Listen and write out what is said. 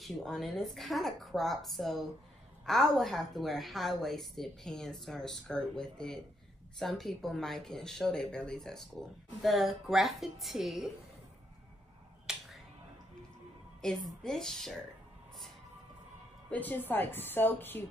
Cute on, and it's kind of cropped, so I will have to wear high-waisted pants or a skirt with it. Some people might can show their bellies at school. The graphic tee is this shirt, which is like so cute.